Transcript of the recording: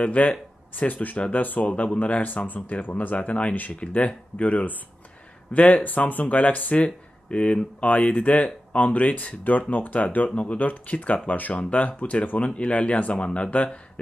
Ve ses tuşları da solda. Bunları her Samsung telefonunda zaten aynı şekilde görüyoruz. Ve Samsung Galaxy A7'de Android 4.4.4 KitKat var şu anda. Bu telefonun ilerleyen zamanlarda